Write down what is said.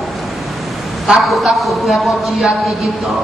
Takut-takut Tuhe koci hati kito.